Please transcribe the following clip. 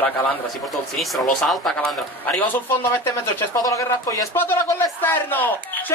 Calandra si porta sul sinistro, lo salta Calandra, arriva sul fondo, mette in mezzo, c'è Spatola che raccoglie, Spatola con l'esterno, c'è